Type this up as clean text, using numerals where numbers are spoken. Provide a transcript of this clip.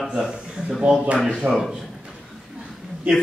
The bulbs on your toes. If